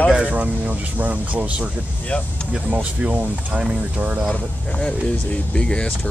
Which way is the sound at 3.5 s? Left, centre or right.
Centre.